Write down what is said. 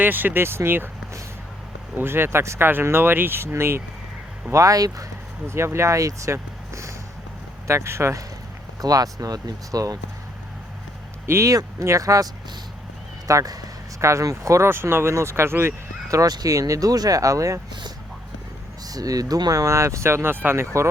Теж іде сніг. Уже, так скажем, новорічний вайб з'являється. Так що класно, одним словом. І якраз, так скажем, хорошу новину скажу, трошки не дуже, але думаю, вона все одно стане хорошою.